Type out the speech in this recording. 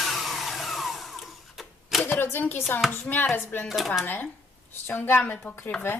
Kiedy rodzynki są już w miarę zblendowane, ściągamy pokrywę.